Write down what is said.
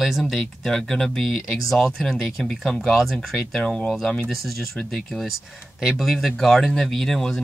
They're gonna be exalted and they can become gods and create their own worlds. I mean, this is just ridiculous. They believe the Garden of Eden was an